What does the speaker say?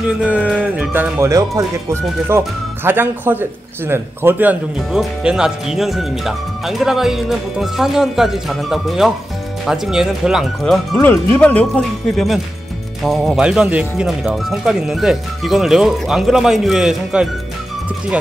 종류는 일단은 뭐 leopard gecko 속에서 가장 커지는 거대한 종류고요. 얘는 아직 2년생입니다. Angramain유는 보통 4년까지 자란다고 해요. 아직 얘는 별로 안 커요. 물론 일반 leopard gecko에 비하면 말도 안 되게 크긴 합니다. 성깔이 있는데 이거는 Angramain유의 성깔 특징이